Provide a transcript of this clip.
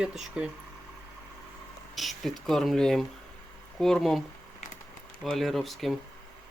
Веточкою. Підкормлюємо кормом валеровським.